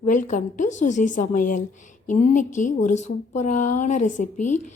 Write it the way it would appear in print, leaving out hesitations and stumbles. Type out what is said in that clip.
Welcome to Susi சமையல். இன்றைக்கி ஒரு சூப்பரான ரெசிபி.